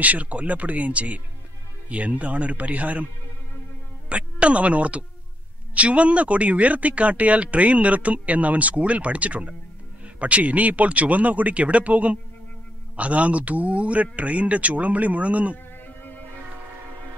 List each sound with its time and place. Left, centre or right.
0.0 s speech: right
4.1 s speech: right